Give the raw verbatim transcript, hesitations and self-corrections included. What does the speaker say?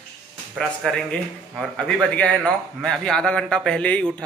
Brush करेंगे। और अभी बज गया है नौ, मैं अभी आधा घंटा पहले ही उठा।